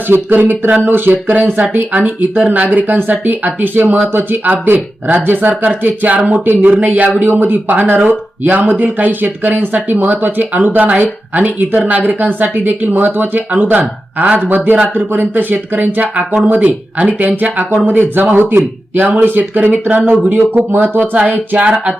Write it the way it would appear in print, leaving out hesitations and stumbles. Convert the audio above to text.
शेतकरी मित्रांनो, शेतकऱ्यांसाठी आणि इतर नागरिकांसाठी अतिशय महत्वाची अपडेट. राज्य सरकारचे चार मोठे निर्णय या व्हिडिओमध्ये पाहणार आहोत. यामधील काही शेतकऱ्यांसाठी महत्वाचे अनुदान आहेत आणि इतर नागरिकांसाठी देखील महत्वाचे अनुदान आज मध्यरात्रीपर्यंत शेतकऱ्यांच्या अकाउंटमध्ये आणि त्यांच्या अकाउंटमध्ये जमा होतील. त्यामुळे शेतकरी मित्रांनो, व्हिडिओ खूप महत्वाचा आहे. चार.